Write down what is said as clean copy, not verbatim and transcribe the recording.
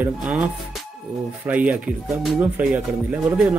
Half fry ആക്കി എടുക്കുക. മുഴുവൻ ഫ്രൈ ആക്കണമെന്നില്ല, വെറുതെ ഒന്ന്.